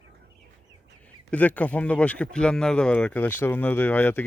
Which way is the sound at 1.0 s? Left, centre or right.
Centre.